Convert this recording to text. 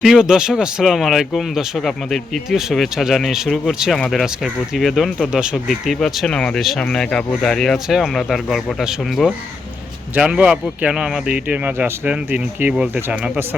প্রিয় দর্শক, আসসালামু আলাইকুম। দর্শক, আপনাদের প্রীতি ও শুভেচ্ছা জানিয়ে শুরু করছি আমাদের আজকের প্রতিবেদন। তো দর্শক, দেখতেই পাচ্ছেন আমাদের সামনে এক আপু দাঁড়িয়ে আছে। আমরা তার গল্পটা শুনবো, জানবো আপু কেন আমাদের ইটের মাঝে আসলেন, তিনি কি বলতে চান। আপু,